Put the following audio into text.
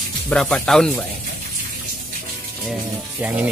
Berapa tahun, Pak? Ya, yang ini.